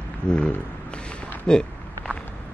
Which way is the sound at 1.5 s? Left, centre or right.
Centre.